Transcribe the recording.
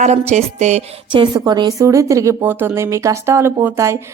చేసుకొని సుడి తిరిగిపోతుంది, మీ కష్టాలు పోతాయి.